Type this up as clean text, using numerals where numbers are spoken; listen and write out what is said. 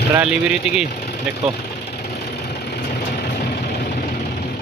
Trolley भी रीत की देखो।